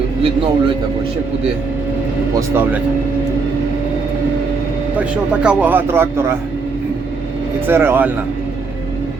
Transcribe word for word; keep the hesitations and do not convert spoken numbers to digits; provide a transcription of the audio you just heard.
Відновлюють або ще куди поставлять. Так що така вага трактора. І це реально.